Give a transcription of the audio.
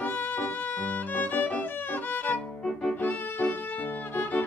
(no speech)